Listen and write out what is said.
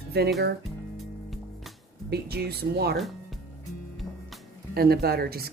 Vinegar, beet juice, and water. And the butter just